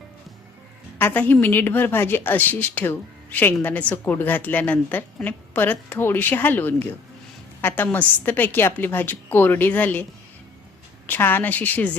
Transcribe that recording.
आता ही मिनिटभर भाजी अशीच ठेवू शेंगदाण्याचं कूट घातल्यानंतर आणि परत थोडीशी हलवून घेऊ. आता मस्तपैकी आपली भाजी कोरडी झाली, छान अशी शिजली.